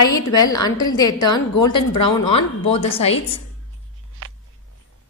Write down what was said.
Fry it well until they turn golden brown on both the sides.